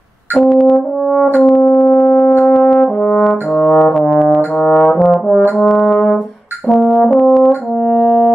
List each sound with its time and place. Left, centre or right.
0.4 s brass instrument: centre
1.0 s french horn: centre
1.3 s brass instrument: centre
3.0 s brass instrument: centre
3.8 s brass instrument: centre
7.8 s french horn: centre